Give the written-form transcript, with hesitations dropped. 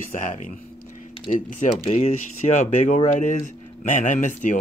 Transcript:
Used to having. You see how big it is? See how big ORide is? Man, I miss the